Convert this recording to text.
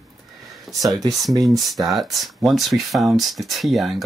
So this means that once we found the T angle,